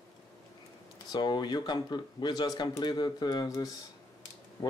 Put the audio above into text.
So we just completed this.